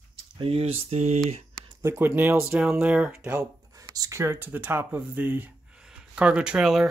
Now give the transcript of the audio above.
I use the liquid nails down there to help secure it to the top of the cargo trailer.